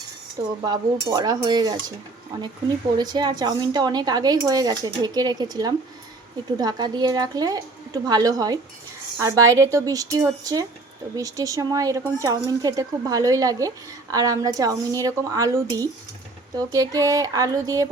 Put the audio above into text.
তো বাবুর পড়া হয়ে গেছে, অনেকক্ষণই পড়েছে। আর চাউমিনটা অনেক আগেই হয়ে গেছে, ঢেকে রেখেছিলাম, একটু ঢাকা দিয়ে রাখলে একটু ভালো হয়। আর বাইরে তো বৃষ্টি হচ্ছে, তো বৃষ্টির সময় এরকম চাউমিন খেতে খুব ভালোই লাগে। আর আমরা চাউমিনে এরকম আলু দিই, তো কে কে আলু দিয়ে।